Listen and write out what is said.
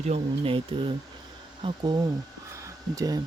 들여온 애들 하고 이제.